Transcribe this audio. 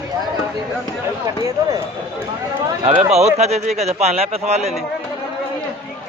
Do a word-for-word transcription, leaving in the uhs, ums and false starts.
अबे बहुत खर्चे जी का पहले पैसा ले ली।